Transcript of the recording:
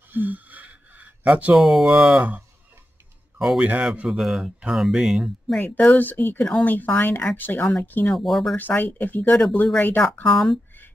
That's all we have for the time being. Right. Those you can only find actually on the Kino Lorber site. If you go to Blu-ray.com,